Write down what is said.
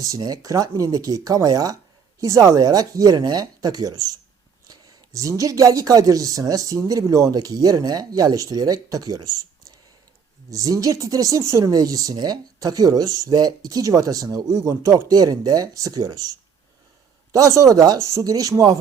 Krank milindeki kamaya hizalayarak yerine takıyoruz. Zincir gergi kaydırıcısını silindir bloğundaki yerine yerleştirerek takıyoruz. Zincir titreşim sönümleyicisini takıyoruz ve iki civatasını uygun tork değerinde sıkıyoruz. Daha sonra da su giriş muhafazası